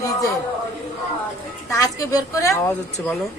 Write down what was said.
ফ্রিজে। তা আজকে বের করে আওয়াজ হচ্ছে ভালো।